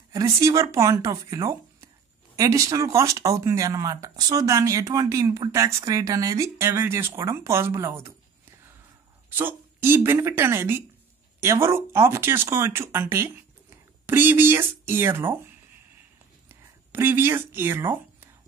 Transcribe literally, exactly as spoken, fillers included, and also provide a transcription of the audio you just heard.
Receiver point of వ్యూలో additional cost అవుతుంది అన్నమాట. సో దాన్ని ఎటువంటి input tax credit అనేది అవైల్ చేసుకోవడం పాసిబుల్ అవ్వదు. సో ఈ బెనిఫిట్ అనేది ఎవరు ఆప్ట్ చేసుకోవచ్చు అంటే ప్రీవియస్ ఇయర్లో ప్రీవియస్ ఇయర్లో.